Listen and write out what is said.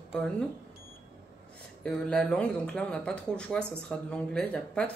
On. La langue, donc là on n'a pas trop le choix, ce sera de l'anglais, il n'y a pas de